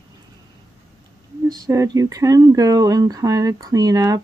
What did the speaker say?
I said you can go and kind of clean up.